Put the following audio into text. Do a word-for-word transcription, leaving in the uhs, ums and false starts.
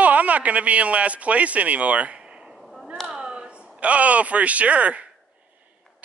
Oh, I'm not gonna be in last place anymore. Who knows? Oh, for sure.